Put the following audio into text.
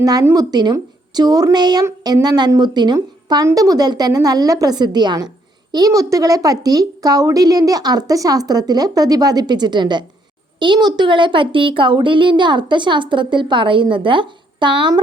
നന്മുത്തിനും ചൂർണേയം എന്ന നന്മുത്തിനും പണ്ട് മുതൽ തന്നെ നല്ല പ്രസിദ്ധിയാണ്. ഈ മുത്തുകളെ പറ്റി കൗടില്യന്റെ അർത്ഥശാസ്ത്രത്തിൽ പ്രതിപാദിപ്പിച്ചിട്ടുണ്ട്. ഈ മുത്തുകളെ പറ്റി കൗടില്യന്റെ അർത്ഥശാസ്ത്രത്തിൽ പറയുന്നത് താമ്ര